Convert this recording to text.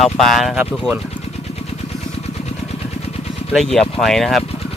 เอาปลานะครับทุกคน และเหยียบหอยนะครับ